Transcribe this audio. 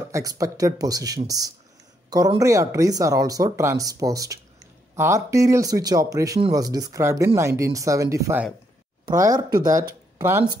Expected positions. Coronary arteries are also transposed. Arterial switch operation was described in 1975. Prior to that,